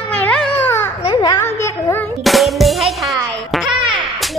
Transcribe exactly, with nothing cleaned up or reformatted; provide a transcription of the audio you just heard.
ไม่แล้วไม่แล้วเก็บเลยอีกเกมหนึ่งให้ถ่ายถ้าห